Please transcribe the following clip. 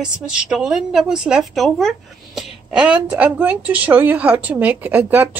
Christmas Stollen that was left over, and I'm going to show you how to make a